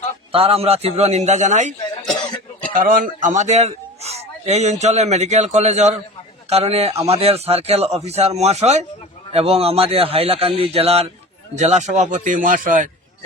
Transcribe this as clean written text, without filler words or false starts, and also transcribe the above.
তার আমরা তীব্র নিন্দা জানাই। কারণ আমাদের এই অঞ্চলে মেডিকেল কলেজের কারণে আমাদের সার্কেল অফিসার মহাশয় এবং আমাদের হাইলাকান্দি জেলার জেলা সভাপতি মহাশয়।